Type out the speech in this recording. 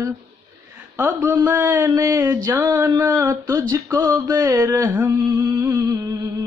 अब मैंने जाना तुझको बेरहम।